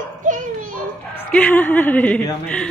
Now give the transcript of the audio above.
Scary.